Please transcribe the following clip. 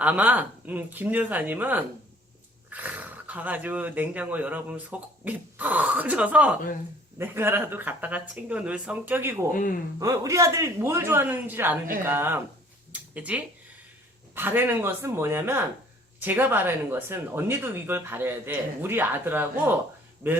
아마 김 여사님은 가가지고 냉장고 열어보면 속이 터져서 내가라도 갖다가 챙겨 놓을 성격이고 우리 아들 뭘 좋아하는지 아니까 그치? 바라는 것은 뭐냐면 제가 바라는 것은 언니도 이걸 바라야 돼. 우리 아들하고.